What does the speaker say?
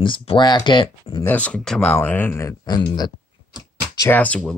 This bracket, and this can come out, and the chassis would